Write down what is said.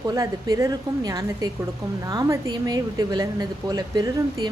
போல் அது பிறருக்கும் ஞானத்தை கொடுக்கும். நாம தீமையை விட்டு விலகினது போல பிறரும் தீமை.